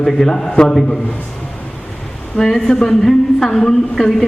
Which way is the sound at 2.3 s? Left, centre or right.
Centre.